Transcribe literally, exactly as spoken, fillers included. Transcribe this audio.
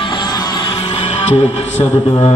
Cek satu dua.